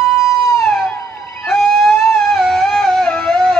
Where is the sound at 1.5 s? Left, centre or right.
Centre.